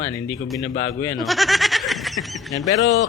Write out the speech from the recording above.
Hindi ko binabago yan, oh. Yan, pero